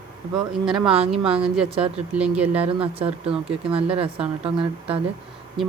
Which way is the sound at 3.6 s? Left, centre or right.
Right.